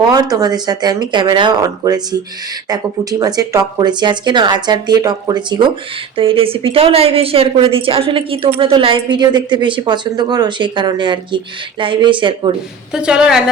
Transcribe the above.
পর তোমাদের সাথে আমি ক্যামেরা অন করেছি। দেখো পুঁটি মাছের টক করেছি আজকে, না আচার দিয়ে টক করেছি গো। তো এই রেসিপিটাও লাইভে শেয়ার করে দিচ্ছি। আসলে কি তোমরা তো লাইভ ভিডিও দেখতে বেশি পছন্দ করো, সেই কারণে আর কি লাইভে শেয়ার করি। তো চলো রান্না।